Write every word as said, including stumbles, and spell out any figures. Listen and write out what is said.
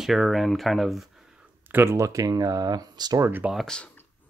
Secure and kind of good looking uh, storage box.